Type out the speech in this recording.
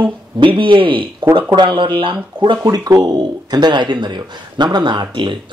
BBA കൂടെ കൂടാനുള്ളവരെല്ലാം കൂടെ കൂടിക്കോ. എന്താ കാര്യം എന്നറിയോ? നമ്മുടെ നാട്ടിൽ